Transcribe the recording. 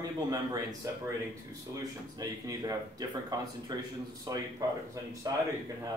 Permeable membrane separating two solutions. Now you can either have different concentrations of solute particles on each side, or you can have